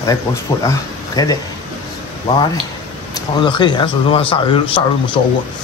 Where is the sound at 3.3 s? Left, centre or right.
Centre.